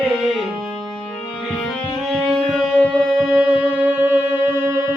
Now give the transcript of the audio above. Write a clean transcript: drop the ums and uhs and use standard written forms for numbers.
Krishna.